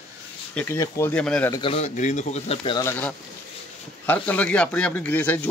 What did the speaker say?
एक ये खोल दिया मैंने red colour, green देखो कितना प्यारा लग रहा। हर कलर की अपनी अपनी ग्रेस है। जो।